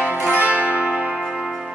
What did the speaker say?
(no speech)